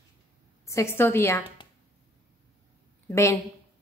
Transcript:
Sexto día. Ven.